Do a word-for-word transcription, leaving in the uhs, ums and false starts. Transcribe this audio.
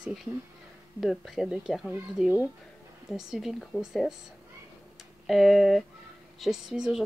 Série de près de quarante vidéos d'un suivi de grossesse. Euh, je suis aujourd'hui